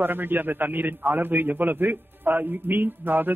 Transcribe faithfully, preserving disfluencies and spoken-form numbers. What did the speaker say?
வர வேண்டிய அந்த தண்ணீரின் அளவு எவ்வளவு, மீன் அதாவது.